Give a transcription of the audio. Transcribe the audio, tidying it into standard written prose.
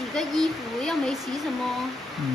洗个衣服，又没洗什么。